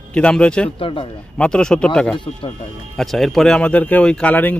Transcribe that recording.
কি দাম রয়েছে? 70 টাকা। মাত্র 70 টাকা। 70 টাকা। আচ্ছা, এরপরে আমাদেরকে ওই কালারিং।